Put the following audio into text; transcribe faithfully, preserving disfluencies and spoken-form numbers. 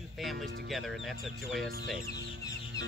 Families together, and that's a joyous thing.